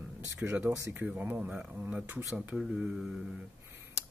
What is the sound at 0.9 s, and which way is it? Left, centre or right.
Speech, right.